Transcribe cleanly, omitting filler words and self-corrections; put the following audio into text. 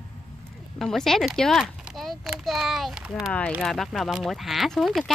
Bạn muội xé được chưa? Rồi, rồi bắt đầu bạn muội thả xuống cho cá.